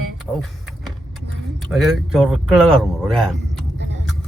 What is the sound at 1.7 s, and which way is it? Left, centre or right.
Speech, centre.